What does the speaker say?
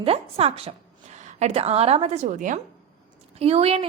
സാക്ഷം. അടുത്ത ആറാമത്തെ ചോദ്യം, UN.